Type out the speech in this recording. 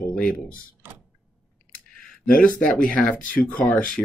Labels. Notice that we have two cars here.